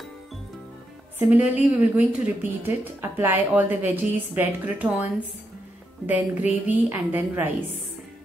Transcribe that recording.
Similarly, we will going to repeat it. Apply all the veggies, bread croutons, then gravy and then rice.